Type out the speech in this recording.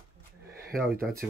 Ia uitați-vă.